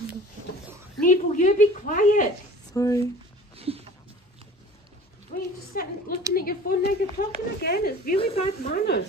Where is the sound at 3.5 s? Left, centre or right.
Right.